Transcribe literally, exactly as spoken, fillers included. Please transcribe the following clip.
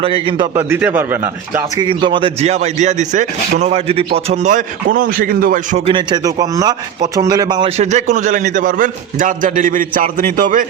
টাকায় কিন্তু আপনার দিতে পারবে না। তো আজকে কিন্তু আমাদের জিয়া ভাই দিয়া দিছে। কোনো ভাই যদি পছন্দ হয়, কোনো অংশে কিন্তু ভাই শৌখিনের চাইতেও কম না। পছন্দ হলে বাংলাদেশের যে কোনো জেলায় নিতে পারবেন, যার যার ডেলিভারি চার্জ নিতে হবে।